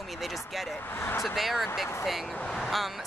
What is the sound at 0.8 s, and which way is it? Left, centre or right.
Speech, left.